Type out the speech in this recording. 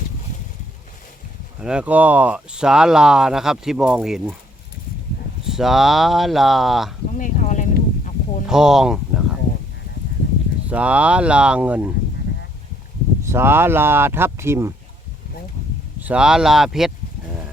แล้วก็ศาลานะครับที่มองเห็นศาลา น้องเมฆเอาอะไรไม่รู้เอาโคน ทองนะครับศาลาเงินศาลาทับทิมศาลาเพชร